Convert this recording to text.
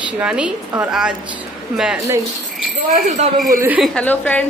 शिवानी और आज मैं नहीं दोबारा से बताओ, मैं बोल रही। Hello friends.